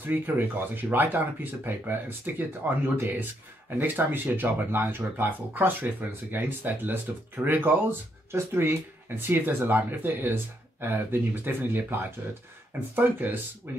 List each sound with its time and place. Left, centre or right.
0.0 s speech: right